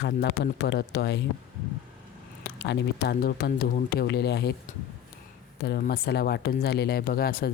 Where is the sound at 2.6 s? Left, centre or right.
Left.